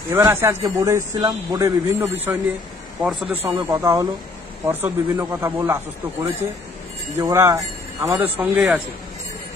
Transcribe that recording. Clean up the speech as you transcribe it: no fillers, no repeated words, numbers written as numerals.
এবার আসে আজকে বোর্ডে এসেছিলাম, বোর্ডে বিভিন্ন বিষয় নিয়ে পর্ষদের সঙ্গে কথা হলো। পর্ষদ বিভিন্ন কথা বলে আশ্বস্ত করেছে যে ওরা আমাদের সঙ্গেই আছে।